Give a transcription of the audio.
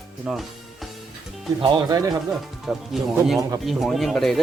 พี่น้อง พริกเผาก็ใส่ได้ครับเด้อ ครับ ยี่ห้อหยัง ยี่ห้อหยังก็ได้เด้อ